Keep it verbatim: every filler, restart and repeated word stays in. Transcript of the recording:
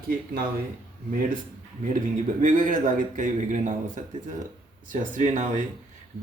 आणखी एक नाव आहे मेड मेडभिंगी. वेगवेगळ्या जागेत काही वेगळे नाव असतात. त्याचं शास्त्रीय नाव आहे.